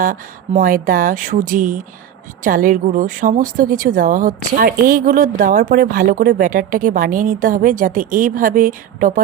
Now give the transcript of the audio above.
ময়দা, সুজি, চালের গুঁড়ো সমস্ত কিছু দেওয়া হচ্ছে। আর এইগুলো দেওয়ার পরে ভালো করে ব্যাটারটাকে বানিয়ে নিতে হবে, যাতে এইভাবে টপার।